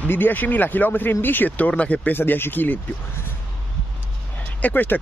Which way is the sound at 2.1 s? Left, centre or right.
Left.